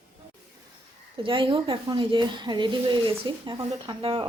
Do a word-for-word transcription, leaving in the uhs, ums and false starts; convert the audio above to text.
তো যাই হোক, এখন এই যে রেডি হয়ে গেছি। এখন তো ঠান্ডা।